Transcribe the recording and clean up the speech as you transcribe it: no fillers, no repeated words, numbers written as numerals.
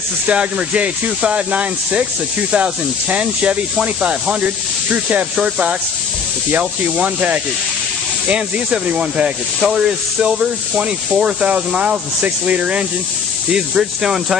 This is stock number J2596, a 2010 Chevy 2500 True Cab Short Box with the LT1 package and Z71 package. Color is silver, 24,000 miles, and 6-liter engine. These Bridgestone tires.